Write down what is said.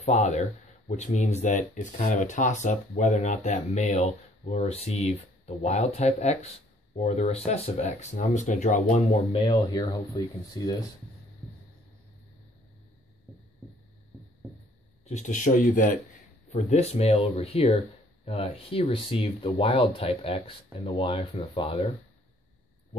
Father, which means that it's kind of a toss-up whether or not that male will receive the wild type X or the recessive X. Now I'm just going to draw one more male here. Hopefully you can see this. Just to show you that for this male over here, he received the wild type X and the Y from the father.